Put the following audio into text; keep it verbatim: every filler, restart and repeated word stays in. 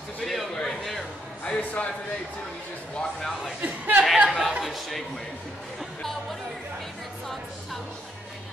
The video right there. I just saw it today too, and he's just walking out like jacking off this shake weight. Uh, what are your favorite songs of Top one hundred right now?